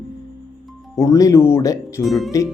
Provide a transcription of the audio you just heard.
ഉള്ളിലൂടെ ചുരുട്ടി.